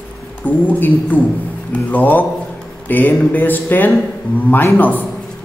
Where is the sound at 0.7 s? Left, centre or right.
Left.